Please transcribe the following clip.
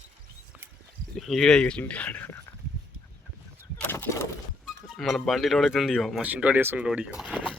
ఈడే ఇక చింటిగాడు. మన బండి లోడ్ అవుతుంది ఇగో, మా చింటోడు వేస్తుంది లోడ్ ఇగో.